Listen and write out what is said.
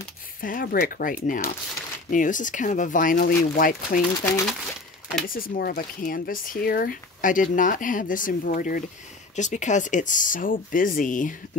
Fabric right now. You know, this is kind of a vinyl-y wipe clean thing, and this is more of a canvas here. I did not have this embroidered just because it's so busy.